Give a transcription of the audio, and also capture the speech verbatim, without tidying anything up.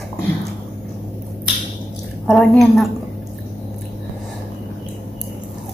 Kalau ini enak.